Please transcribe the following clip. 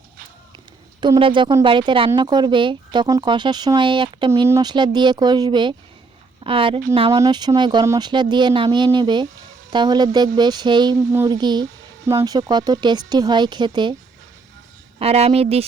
তোমরা যখন বাড়িতে রান্না করবে তখন কষার সময় একটা মিট মশলা দিয়ে কষবে, আর নামানোর সময় গরম মশলা দিয়ে নামিয়ে নেবে, তাহলে দেখবে সেই মুরগি মাংস কত টেস্টি হয় খেতে। আর আমি।